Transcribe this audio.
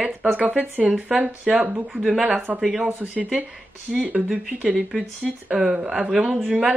Parce qu'en fait c'est une femme qui a beaucoup de mal à s'intégrer en société, qui depuis qu'elle est petite a vraiment du mal.